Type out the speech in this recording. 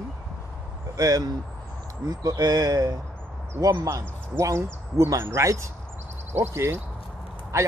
One man, one woman, right? Okay. I